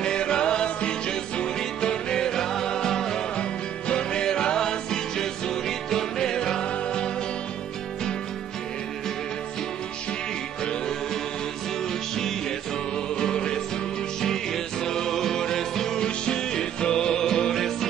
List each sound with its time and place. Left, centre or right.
0.0 s music: left
3.9 s music: left
13.1 s music: left
14.8 s music: centre
16.0 s music: left
17.6 s music: centre